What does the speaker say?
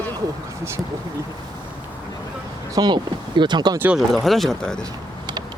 성록 이거 잠깐만 찍어줄래? 나 화장실 갔다 와야 돼서.